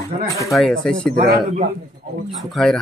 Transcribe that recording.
Sukhai sai sidra. Sukhai.